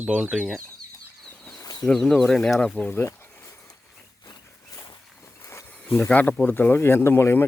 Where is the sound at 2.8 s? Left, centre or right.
Left.